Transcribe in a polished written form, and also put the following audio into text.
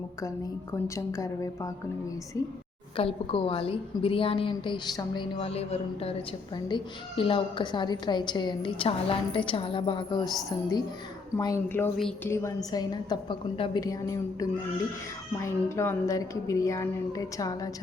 ముక్కల్ని, కొంచెం కరివేపాకును వేసి కలుపుకోవాలి. బిర్యానీ అంటే ఇష్టం లేని వాళ్ళు ఎవరు ఉంటారో చెప్పండి. ఇలా ఒక్కసారి ట్రై చేయండి, చాలా అంటే చాలా బాగా వస్తుంది. మా ఇంట్లో వీక్లీ వన్స్ అయినా తప్పకుండా బిర్యానీ ఉంటుందండి. మా ఇంట్లో అందరికీ బిర్యానీ అంటే చాలా.